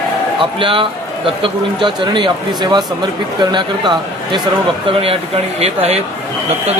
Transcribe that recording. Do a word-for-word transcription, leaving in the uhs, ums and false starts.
आपल्या दत्तगुरूंच्या चरणी आपली सेवा समर्पित करण्याकरता हे सर्व भक्तगण या ठिकाणी येत आहेत. दत्त.